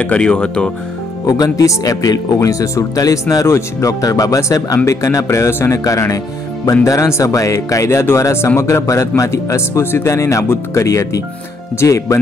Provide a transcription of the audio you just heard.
કર્યો હતો. 29 એપ્રિલ 1947ના રોજ ડોક્ટર બાબા સાહેબ આંબેડકરના પ્રયાસોને કારણે બંધારણ સભાએ કાયદા દ્વારા સમગ્ર ભારતમાંથી અસ્પૃશ્યતાને નાબૂદ કરી હતી, જે.